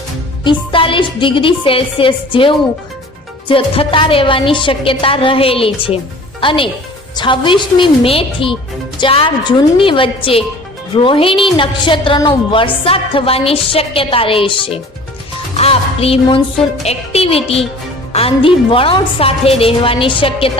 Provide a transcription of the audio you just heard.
45 degree Celsius જેવું જ થતા રહેવાની શક્યતા રહેલી છે અને 26મી મેથી 4 જૂનની વચ્ચે રોહિણી નક્ષત્રનો વરસાદ થવાની શક્યતા રહેશે. આ pre monsoon activity આંધી વણોટ સાથે રહેવાની શક્યતા.